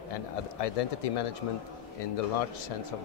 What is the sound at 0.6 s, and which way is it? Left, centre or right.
Speech, left.